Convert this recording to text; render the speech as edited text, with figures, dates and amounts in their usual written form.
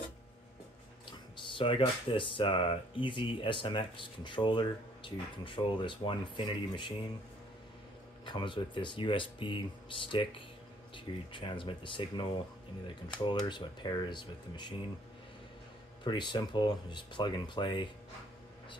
So I got this EasySMX controller to control this Onefinity machine. It comes with this USB stick to transmit the signal into the controller so it pairs with the machine. Pretty simple, just plug and play. So